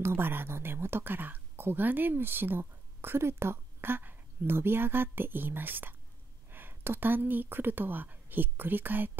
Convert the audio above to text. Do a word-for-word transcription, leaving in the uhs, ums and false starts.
野ばらの根元から黄金虫のクルトが伸び上がって言いました。途端にクルトはひっくり返って。